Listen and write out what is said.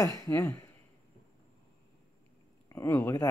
Yeah. Ooh, look at that.